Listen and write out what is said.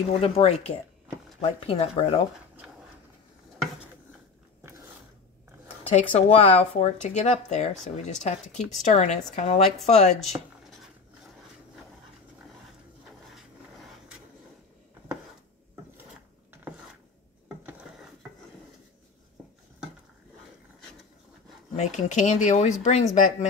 Able to break it like peanut brittle. Takes a while for it to get up there, so we just have to keep stirring it. It's kind of like fudge. Making candy always brings back